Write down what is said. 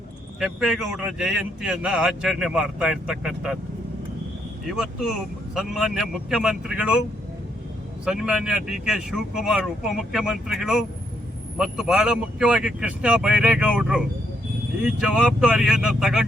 ಕೆಂಪೇಗೌಡರ ಜಯಂತಿಯನ್ನು ಆಚರಣೆ ಮಾಡ್ತಾ ಇರ್ತಕ್ಕಂಥದ್ದು. ಇವತ್ತು ಸನ್ಮಾನ್ಯ ಮುಖ್ಯಮಂತ್ರಿಗಳು, ಸನ್ಮಾನ್ಯ ಡಿ.ಕೆ. ಶಿವಕುಮಾರ್ ಉಪಮುಖ್ಯಮಂತ್ರಿಗಳು ಮತ್ತು ಬಹಳ ಮುಖ್ಯವಾಗಿ ಕೃಷ್ಣ ಬೈರೇಗೌಡರು ಈ ಜವಾಬ್ದಾರಿಯನ್ನು ತಗೊಂಡು.